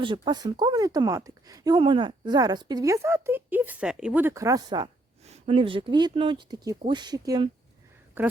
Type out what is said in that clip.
Вже пасинкований томатик. Його можна зараз підв'язати і все, і буде краса. Вони вже квітнуть, такі кущики.